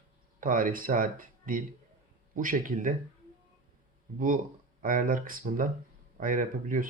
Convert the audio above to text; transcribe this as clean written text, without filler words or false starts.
Tarih, saat, dil, bu şekilde bu ayarlar kısmından ayar yapabiliyorsunuz.